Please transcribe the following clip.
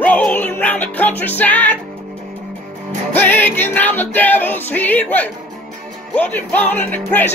Rolling round the countryside, thinking I'm the devil's heat wave. What you fun in the crazy.